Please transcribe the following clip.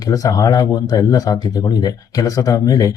ಕೆಲಸ ಹಾಳಾಗುವಂಥ ಎಲ್ಲ ಸಾಧ್ಯತೆಗಳು ಇದೆ. ಕೆಲಸದ ಮೇಲೆ.